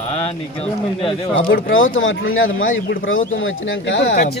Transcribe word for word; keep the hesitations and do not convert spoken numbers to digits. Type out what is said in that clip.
అప్పుడు ప్రభుత్వం అట్లున్నదమ్మా, ఇప్పుడు ప్రభుత్వం వచ్చినాక.